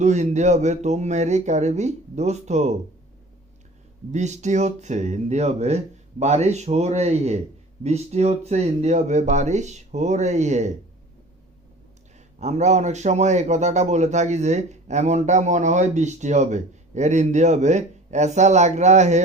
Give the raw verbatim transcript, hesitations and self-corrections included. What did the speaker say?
হিন্দি হবে तुम मेरी करीबी दोस्त हो। বৃষ্টি হচ্ছে, হিন্দি হবে बारिश हो रही है। বৃষ্টি হচ্ছে, হিন্দি হবে बारिश हो रही है। আমরা অনেক সময় এ কথাটা বলে থাকি যে এমনটা মনে হয় বৃষ্টি হবে। এর হিন্দি হবে ऐसा लग रहा है।